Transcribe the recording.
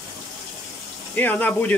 И она будет.